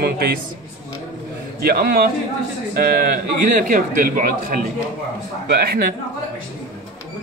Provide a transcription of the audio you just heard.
نقيس، يا اما قلنا كيف البعد تخلي، فاحنا.